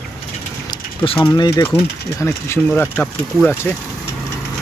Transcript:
তো সামনেই দেখুন এখানে কি সুন্দর একটা পুকুর আছে।